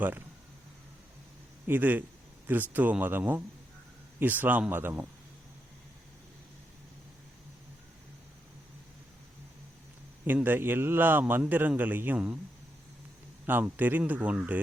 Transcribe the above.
இது கிறிஸ்துவ மதமும் இஸ்லாம் மதமும். இந்த எல்லா மந்திரங்களையும் நாம் தெரிந்து கொண்டு.